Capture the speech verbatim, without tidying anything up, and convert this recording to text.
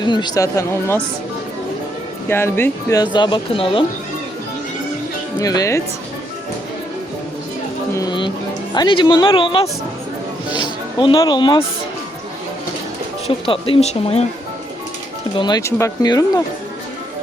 Zaten olmaz. Gel bir biraz daha bakınalım. Evet. Hmm. Anneciğim, onlar olmaz. Onlar olmaz. Çok tatlıymış ama ya. Tabii onlar için bakmıyorum da.